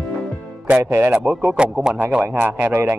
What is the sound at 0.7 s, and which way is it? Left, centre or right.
Speech, right.